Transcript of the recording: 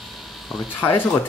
아, 그 차에서가.